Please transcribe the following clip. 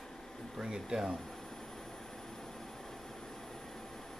and bring it down.